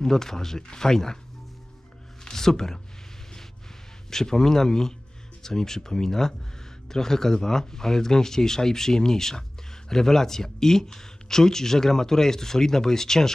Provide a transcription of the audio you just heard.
Do twarzy. Fajna. Super. Przypomina mi, co mi przypomina? Trochę K2, ale jest gęściejsza i przyjemniejsza. Rewelacja. I czuć, że gramatura jest tu solidna, bo jest ciężka.